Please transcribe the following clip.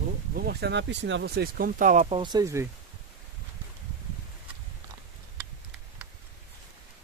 Vou mostrar na piscina a vocês como tá lá pra vocês verem.